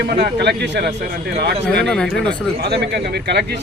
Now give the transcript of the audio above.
ఏమన్నా కలెక్ట్ చేశారా సార్? అంటే రాడ్స్ కానీ ప్రాథమికంగా మీరు కలెక్ట్ చేసి.